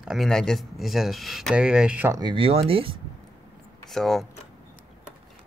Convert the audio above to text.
I mean, it's just a very, very short review on this. So.